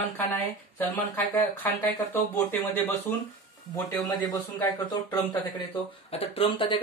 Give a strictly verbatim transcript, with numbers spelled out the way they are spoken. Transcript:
खान आहे. सलमान खान काय खान काय करतो? बोटेमध्ये बसून बोटेमध्ये बसून काय करतो? ट्रम्प तात्याकडे येतो. आता ट्रम्प तात्याकडे.